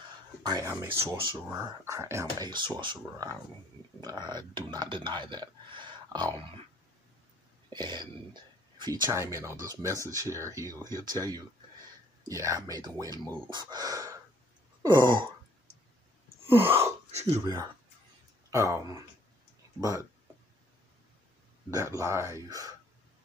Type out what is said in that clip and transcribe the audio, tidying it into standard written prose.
I am a sorcerer. I am a sorcerer. I do not deny that. And if he chime in on this message here, he'll tell you, yeah, I made the wind move. Oh, excuse me. But that live.